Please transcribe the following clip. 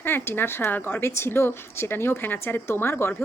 হ্যাঁ, টিনার গর্ভে ছিল সেটা নিয়েও ভেঙাচ্ছে। আরে তোমার গর্ভেও।